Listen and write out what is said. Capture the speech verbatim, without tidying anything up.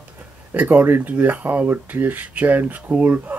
According to the Harvard T H Chan School.